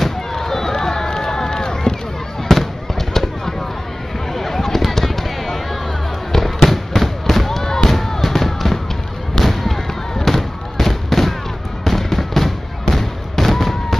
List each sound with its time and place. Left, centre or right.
0.3 s run: centre
2.4 s fireworks: centre